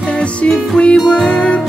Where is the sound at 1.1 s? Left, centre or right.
Centre.